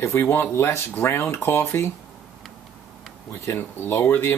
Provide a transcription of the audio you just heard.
If we want less ground coffee, we can lower the